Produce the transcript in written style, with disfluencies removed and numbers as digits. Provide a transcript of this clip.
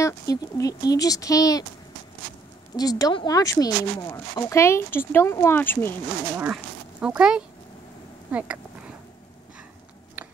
You just can't. Just don't watch me anymore, okay? Just don't watch me anymore, okay? Like.